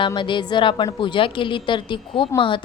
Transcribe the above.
मध्ये जर आपण पूजा केली तर ती खूप महत्त्व.